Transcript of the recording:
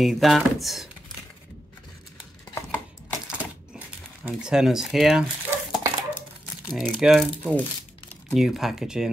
Need that. Antennas here. There you go. All new packaging.